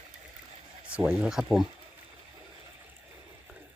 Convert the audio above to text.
สวยอยู่แล้วครับผม